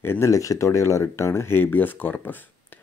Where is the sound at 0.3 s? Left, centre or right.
Left.